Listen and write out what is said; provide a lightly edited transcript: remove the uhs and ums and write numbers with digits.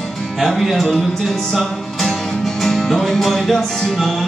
Have you ever looked inside, knowing what he does tonight?